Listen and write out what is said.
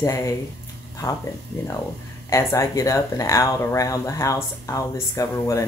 Day popping, you know. As I get up and out around the house, I'll discover what a